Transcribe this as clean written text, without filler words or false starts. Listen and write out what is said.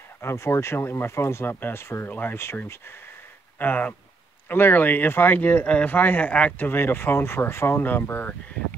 Unfortunately, my phone's not best for live streams. Literally, if I activate a phone for a phone number,